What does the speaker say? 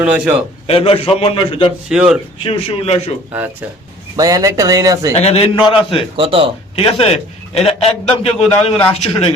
900। 900, সম্মান 900, যান। Sure? Sure sure, 900। আচ্ছা ভাই, এখানে একটা রেইন আছে। একটা রেন নর আছে। কত? ঠিক আছে, এটা একদম কেউ দাম 800 টাকা।